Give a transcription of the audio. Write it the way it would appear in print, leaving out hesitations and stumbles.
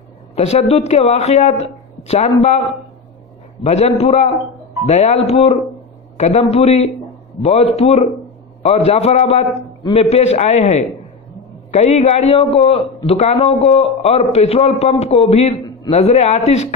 तशद्दुद के वाक़यात चांदबाग, भजनपुरा, दयालपुर, कदमपुरी, भोजपुर और जाफराबाद में पेश आए हैं। कई गाड़ियों को, दुकानों को और पेट्रोल पंप को भी नजर आतिश।